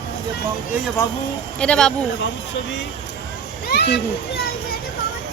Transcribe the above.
এই যে বাবু। এটা বাবু। বাবুর ছবি।